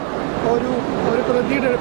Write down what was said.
ഒരു പ്രതിയുടെ.